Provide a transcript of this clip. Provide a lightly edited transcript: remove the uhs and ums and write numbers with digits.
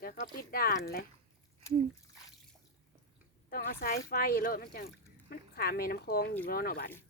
ก็เขาปิดด่านเลย ต้องเอาสายไฟโลดมันจังมันขามแม่น้ำคลองอยู่แล้วเนาะบัดนี้